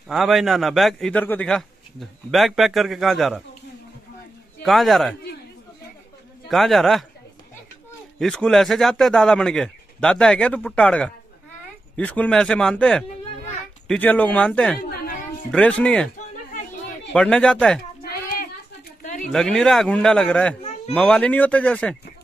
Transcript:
हाँ भाई नाना, बैग इधर को दिखा। बैग पैक करके कहाँ जा रहा? कहाँ जा रहा है? कहाँ जा रहा है? स्कूल ऐसे जाते हैं दादा बन के? दादा है क्या तू पुट्टाड़ का? स्कूल में ऐसे मानते हैं? टीचर लोग मानते हैं? ड्रेस नहीं है, पढ़ने जाता है? लग नहीं रहा, गुंडा लग रहा है। मवाली नहीं होते जैसे।